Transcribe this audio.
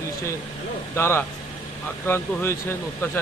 পুলিশের দ্বারা আক্রান্ত হয়েছেন, অত্যাচার।